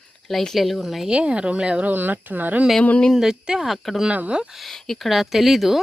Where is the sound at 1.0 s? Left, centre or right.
Right.